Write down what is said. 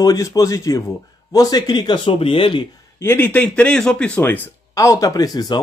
No dispositivo. Você clica sobre ele e ele tem três opções: alta precisão,